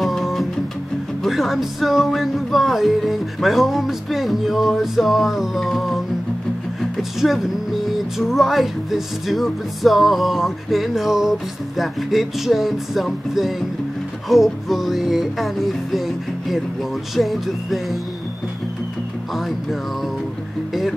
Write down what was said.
But I'm so inviting, my home has been yours all along. It's driven me to write this stupid song in hopes that it changed something. Hopefully anything, it won't change a thing. I know it.